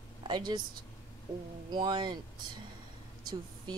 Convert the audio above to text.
I just want to feel.